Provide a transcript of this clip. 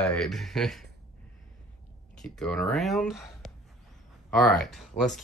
Keep going around. All right, let's